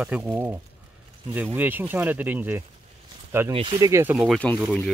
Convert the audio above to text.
되고 이제 위에 싱싱한 애들이 이제 나중에 시래기해서 먹을 정도로 이제.